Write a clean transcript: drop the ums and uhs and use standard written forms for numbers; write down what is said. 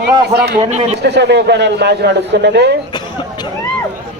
Rangapuram 8 semifinal match నడుస్తున్నది.